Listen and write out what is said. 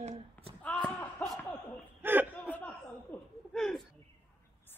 啊！这么大手。